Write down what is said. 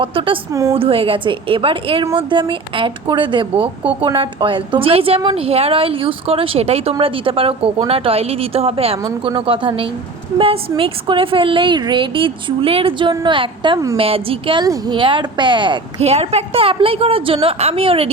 কতটা স্মুথ হয়ে গেছে। এবার এর মধ্যে আমি অ্যাড করে দেব কোকোনাট অয়েল। তোমরা যেমন hair oil use করো সেটাই তোমরা দিতে পারো, কোকোনাট অয়েলই দিতে হবে এমন কোনো কথা নেই। ব্যাস, মিক্স করে ফেললেই রেডি চুলের জন্য একটা magical hair pack. Hair প্যাকটা অ্যাপ্লাই করার জন্য আমিও রেডি।